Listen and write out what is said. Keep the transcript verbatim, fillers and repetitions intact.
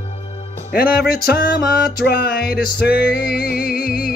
And every time I try to stay.